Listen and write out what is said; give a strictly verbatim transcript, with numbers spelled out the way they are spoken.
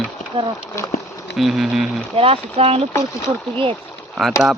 करा. हम्म, हम्म, हम्म, हम्म. त्याला असं चांगलं परतू परतू घ्यायचं. आता.